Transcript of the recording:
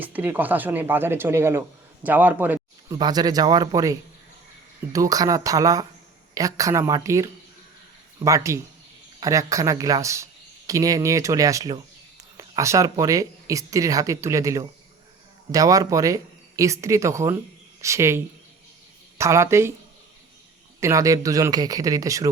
স্ত্রীর কথা শুনে বাজারে চলে গেল। বাজারে যাওয়ার পরে দুখানা থালা, একখানা মাটির বাটি আর একখানা গ্লাস কিনে নিয়ে চলে আসলো। আসার পরে স্ত্রীর হাতে তুলে দিল। দেওয়ার পরে স্ত্রী তখন সেই থালাতেই তেনাদের দুজনকে খেতে দিতে শুরু।